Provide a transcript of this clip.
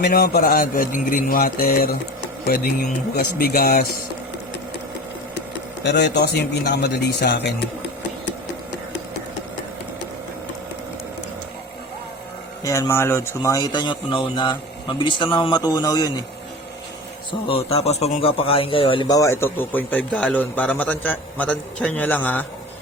May naman paraan, pwedeng green water, pwedeng yung hugas bigas. Pero ito kasi yung pinakamadali sa akin. Ayan mga lods, kung makikita nyo, tunaw na. Mabilis lang naman matunaw yun eh. So, tapos pag magpapakain kayo, halimbawa ito 2.5 gallon, para matansya nyo lang ha.